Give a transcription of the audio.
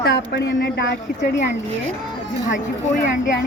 आता आपण यांना डाळ खिचडी आणली आहे, भाजी पोळी आणली आणि.